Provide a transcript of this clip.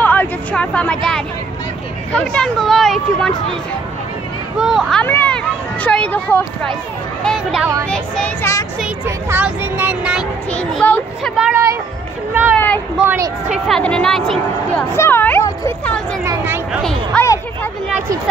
I'll just try and find my dad. Comment down below if you want to. Well, I'm going to show you the horse race for that one. This is actually 2019. Well, tomorrow morning it's 2019. Yeah. So, no, 2019. Oh yeah, 2019.